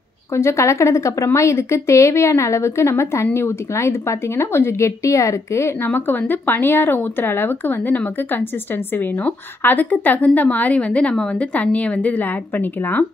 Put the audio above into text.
கொஞ்சம் கலக்கினதுக்கப்புறமா இதுக்கு தேவையான அளவுக்கு நம்ம தண்ணி ஊற்றிக்கலாம். இது பார்த்திங்கன்னா கொஞ்சம் கெட்டியாக இருக்குது. நமக்கு வந்து பணியாரம் ஊற்றுற அளவுக்கு வந்து நமக்கு கன்சிஸ்டன்சி வேணும். அதுக்கு தகுந்த மாதிரி வந்து நம்ம வந்து தண்ணியை வந்து இதில் ஆட் பண்ணிக்கலாம்.